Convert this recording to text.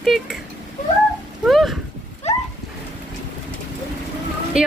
Kick.